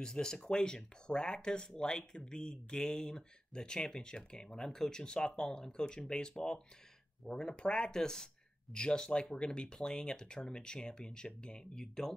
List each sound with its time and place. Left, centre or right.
0.0 s speech: centre